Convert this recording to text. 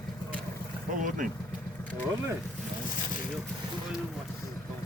Холодний. Холодний? Ёб твою мать.